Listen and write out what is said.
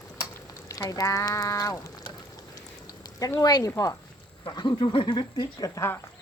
ไข่ดาวจักหน่วยนี่พ่อ สามถ้วยไม่ติดกระทะ